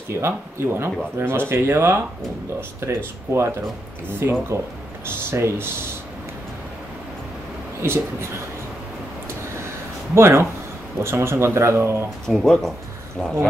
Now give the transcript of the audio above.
Esquiva. Y bueno, vemos que lleva 1, 2, 3, 4, 5, 6 y 7. Bueno, pues hemos encontrado un hueco. Un